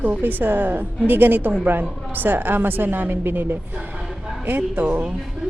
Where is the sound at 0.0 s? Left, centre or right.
Right.